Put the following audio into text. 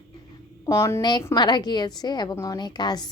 অনেক মারা গিয়েছে এবং অনেক আছে।